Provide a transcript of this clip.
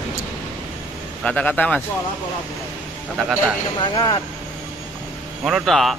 Kata-kata, Mas. Kata-kata. Semangat. Ngono tok.